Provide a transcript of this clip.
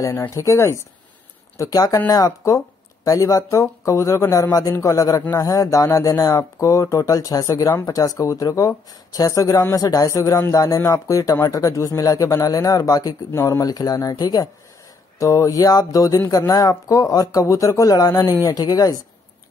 लेना, ठीक है गाइस। तो क्या करना है आपको, पहली बात तो कबूतर को नर मादिन को अलग रखना है, दाना देना है आपको टोटल 600 ग्राम 50 कबूतरों को। 600 ग्राम में से 250 ग्राम दाने में आपको ये टमाटर का जूस मिला के बना लेना है और बाकी नॉर्मल खिलाना है, ठीक है। तो ये आप 2 दिन करना है आपको, और कबूतर को लड़ाना नहीं है, ठीक है गाइस।